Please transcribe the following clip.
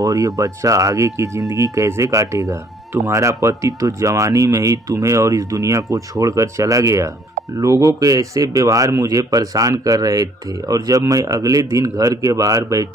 और ये बच्चा आगे की जिंदगी कैसे काटेगा? तुम्हारा पति तो जवानी में ही तुम्हें और इस दुनिया को छोड़कर चला गया। लोगों के ऐसे व्यवहार मुझे परेशान कर रहे थे और जब मैं अगले दिन घर के बाहर बैठी।